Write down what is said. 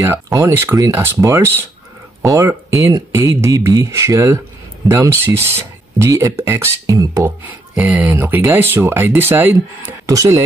On screen as bars or in ADB shell dumsys GFX info. And okay guys, so I decide to select.